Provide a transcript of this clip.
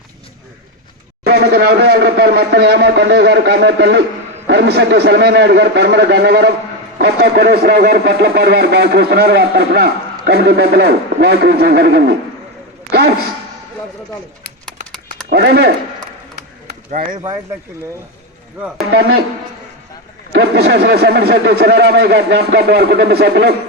బహుమతి 40,000 రూపాయలు మొత్తం యామా కొండయ్య గారు కామేపల్లి, పరమశెట్టి సలమయ్యనాయుడు గారు పరమర గన్నవరం, కొత్త కోటేశ్వరరావు గారు పొట్లపాడు వారు బహుకరిస్తున్నారు. వారి తరఫున కమిటీ పెద్దలు బహుకరించడం జరిగింది. క్లాప్స్. ఒకటి. మొత్తాన్ని పూర్తి చేసిన సమ్మిడిశెట్టి చినరామయ్య గారి జ్ఞాపకార్థం వారి కుటుంబ సభ్యులు.